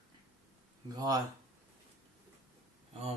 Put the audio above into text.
God. Oh.